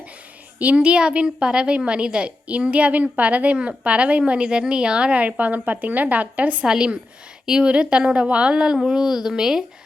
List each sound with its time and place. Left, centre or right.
0.6 s a woman's voice: centre